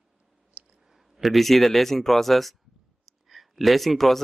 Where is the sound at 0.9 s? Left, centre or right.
Centre.